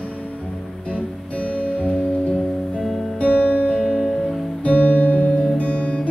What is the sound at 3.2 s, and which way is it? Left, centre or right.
Music, left.